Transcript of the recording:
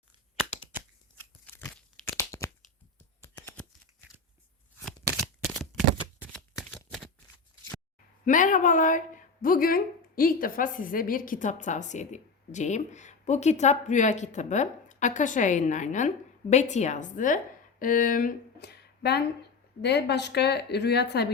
Merhabalar. Bugün ilk defa size bir kitap tavsiye edeceğim. Bu kitap Rüya Kitabı. Akasha Yayınları'nın Betty yazdı. Ben de başka rüya.